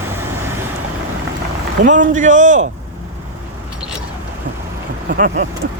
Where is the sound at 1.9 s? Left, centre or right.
Right.